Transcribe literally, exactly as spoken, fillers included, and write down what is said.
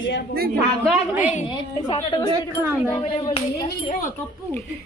ଦେଖ।